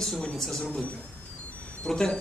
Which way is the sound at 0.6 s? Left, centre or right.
Left.